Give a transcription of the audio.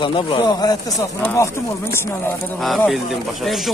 Da bunlar. Yox, həyətdə satmıram. Vaxtım olmur, işlə əlaqədar olaraq. Hə, bildim, başa düşdüm.